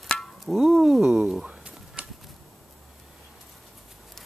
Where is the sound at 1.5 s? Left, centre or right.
Centre.